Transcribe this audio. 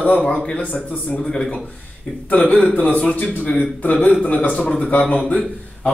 தான் வாழ்க்கையில சக்சஸ்ங்கிறது கிடைக்கும். இத்தனை பேர் இத்தனை சொல்லிட்டு இருக்காங்க, இத்தனை பேர் இத்தனை கஷ்டப்படுறதுக்கு காரணம் வந்து.